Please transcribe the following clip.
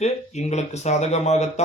எங்களுக்கு சாதகமாகத்தான்.